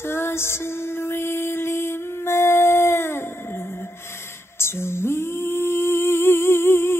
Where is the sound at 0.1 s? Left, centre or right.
Left.